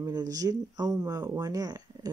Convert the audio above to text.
من الجن أو موانع.